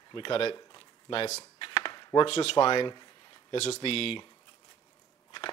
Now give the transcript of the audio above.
We cut it. Nice. Works just fine. It's just the